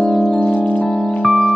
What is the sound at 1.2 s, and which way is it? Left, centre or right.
Music, centre.